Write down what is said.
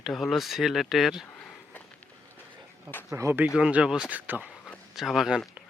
এটা হলো সিলেটের আপনার হবিগঞ্জে অবস্থিত চা বাগান।